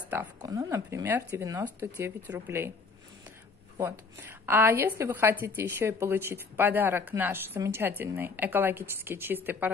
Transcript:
Доставку, ну, например, 99 рублей. Вот. А если вы хотите еще и получить в подарок наш замечательный экологически чистый